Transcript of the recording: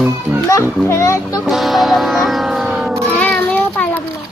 না, ফেনাইল তো খুঁজে পাইলাম না। হ্যাঁ, আমিও পাইলাম না।